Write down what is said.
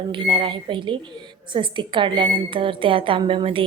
घेणार आहे पहिले. स्वस्तिक काढल्यानंतर त्या तांब्यामध्ये.